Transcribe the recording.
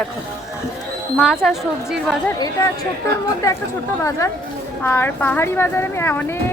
দেখো মাছ আর সবজির বাজার, এটা ছোট্টর মধ্যে একটা ছোট্ট বাজার। আর পাহাড়ি বাজারে আমি অনেক।